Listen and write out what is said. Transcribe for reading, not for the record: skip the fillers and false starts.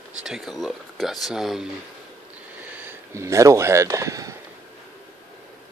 Let's take a look. Got some Metalhead.